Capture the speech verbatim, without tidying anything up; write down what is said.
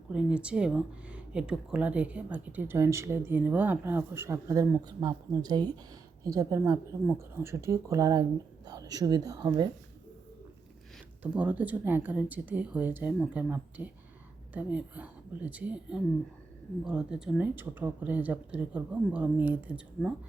করে নিচ্ছি এবং একটু খোলা রেখে বাকিটি জয়েন্ট সেলাই দিয়ে নেব। আপনারা অবশ্যই আপনাদের মুখের মাপ অনুযায়ী হিজাবের মাপের মুখের অংশটি খোলা রাখবেন, তাহলে সুবিধা হবে। তো বড়দের জন্য এগারো ইঞ্চিতেই হয়ে যায় মুখের মাপটি। তো আমি বলেছি বড়দের জন্যই ছোটো করে হিজাব তৈরি করব, বড় মেয়েদের জন্য।